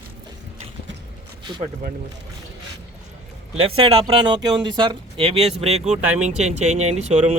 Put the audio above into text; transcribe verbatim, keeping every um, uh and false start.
చూపట్టు బండి. Left side apron okay ఉంది sir. A B S brake, timing chain change అయింది showroom.